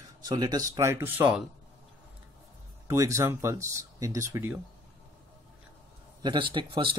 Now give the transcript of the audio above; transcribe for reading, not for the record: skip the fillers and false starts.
So let us try to solve two examples in this video. Let us take first